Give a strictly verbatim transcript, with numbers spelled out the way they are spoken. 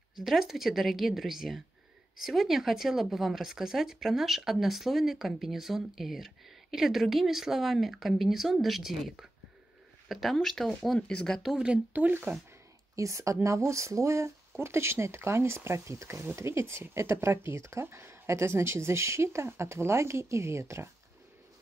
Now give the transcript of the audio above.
Здравствуйте, дорогие друзья! Сегодня я хотела бы вам рассказать про наш однослойный комбинезон Air, или другими словами, комбинезон-дождевик, потому что он изготовлен только из одного слоя курточной ткани с пропиткой. Вот видите, это пропитка, это значит защита от влаги и ветра.